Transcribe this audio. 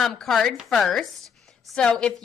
card first. So if